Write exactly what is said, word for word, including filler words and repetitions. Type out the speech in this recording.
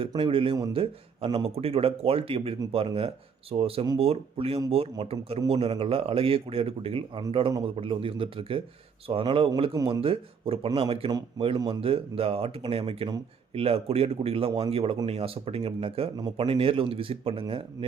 விற்பனை வீடியோலையும் வந்து நம்ம குட்டிகளோட குவாலிட்டி எப்படி இருக்குன்னு பாருங்கள். ஸோ செம்போர், புளியம்போர் மற்றும் கரும்போர் நிறங்களில் அழகிய கொடியாடு குட்டிகள் அன்றாடம் நமது பண்ணையில் வந்து இருந்துகிட்ருக்கு. ஸோ அதனால் உங்களுக்கும் வந்து ஒரு பண்ணை அமைக்கணும், மேலும் வந்து இந்த ஆட்டு பண்ணை அமைக்கணும், இல்லை கொடியாட்டு குட்டிகள்லாம் வாங்கி வளர்க்கணும்னு நீங்கள் ஆசைப்பட்டீங்க அப்படின்னாக்கா நம்ம பண்ணை நேரில் வந்து விசிட் பண்ணுங்கள்.